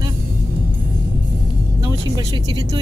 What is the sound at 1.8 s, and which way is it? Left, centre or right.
Speech, centre.